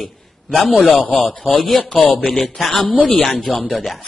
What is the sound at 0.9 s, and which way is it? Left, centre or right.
Speech, left.